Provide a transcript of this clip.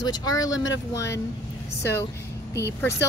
Which are a limit of 1. So the Persil.